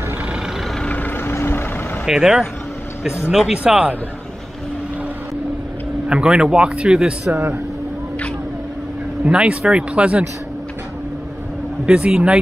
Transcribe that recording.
Hey there, this is Novi Sad. I'm going to walk through this nice, very pleasant, busy night.